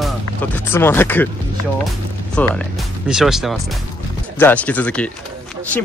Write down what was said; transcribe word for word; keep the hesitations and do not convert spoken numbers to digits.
とてつもなくに勝。そうだね、に勝してますね。じゃあ引き続き。